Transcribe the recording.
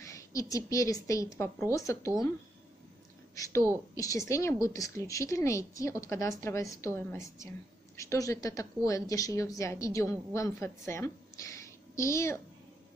И теперь стоит вопрос о том, что исчисление будет исключительно идти от кадастровой стоимости. Что же это такое, где же ее взять? Идем в МФЦ и